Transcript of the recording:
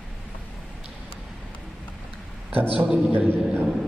Canzone di Gallina.